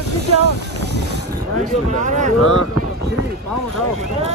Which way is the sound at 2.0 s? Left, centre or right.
Right.